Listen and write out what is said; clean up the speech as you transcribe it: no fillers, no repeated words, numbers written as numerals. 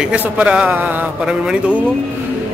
Eso es para mi hermanito Hugo.